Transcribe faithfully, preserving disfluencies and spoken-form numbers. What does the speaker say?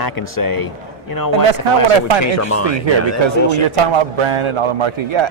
And say, you know what? And that's kind of what I find interesting here, yeah, because when you're talking about brand and all the marketing, yeah,